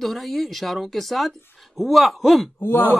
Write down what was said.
दोहराइए इशारों के साथ। हुआ हुम। हुआ।